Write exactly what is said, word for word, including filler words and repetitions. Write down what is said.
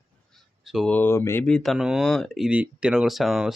So maybe తను ఇది తిన.